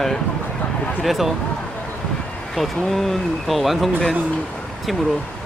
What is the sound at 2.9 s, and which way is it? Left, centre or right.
Speech, centre.